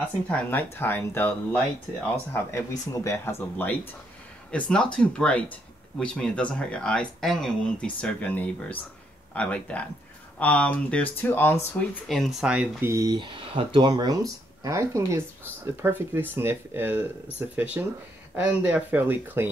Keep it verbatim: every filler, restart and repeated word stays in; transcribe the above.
At the same time, nighttime, the light, it also have every single bed has a light. It's not too bright, which means it doesn't hurt your eyes and it won't disturb your neighbors. I like that. Um, there's two en suites inside the uh, dorm rooms, and I think it's perfectly uh, sufficient, and they are fairly clean.